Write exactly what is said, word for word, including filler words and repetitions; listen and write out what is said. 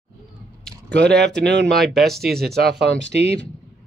Good afternoon, my besties. It's Off I'm Steve.